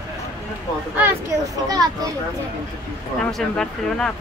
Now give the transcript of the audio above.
Ah, és que ho fica a la tele, crec. Estamos en Barcelona.